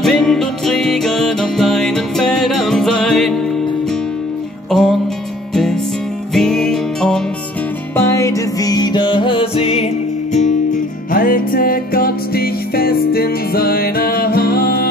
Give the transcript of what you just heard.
Wind und Regen auf deinen Feldern sein. Und bis wir uns beide wiedersehen, halte Gott dich fest in seiner Hand.